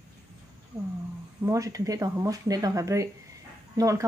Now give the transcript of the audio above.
Mo se thwngthai tongkha, mo se thwngthai tongkha, bwrwi. No wngkha.